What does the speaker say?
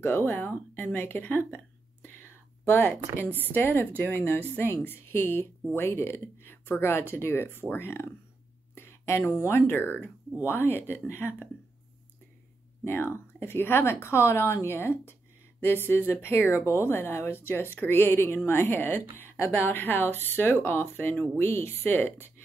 Go out and make it happen. But instead of doing those things, he waited for God to do it for him and wondered why it didn't happen. Now, if you haven't caught on yet, this is a parable that I was just creating in my head about how so often we sit